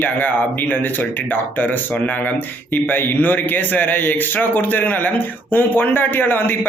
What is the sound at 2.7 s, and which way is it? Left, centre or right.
A man's voice, left.